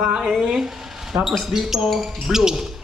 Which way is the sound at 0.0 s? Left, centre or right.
Right.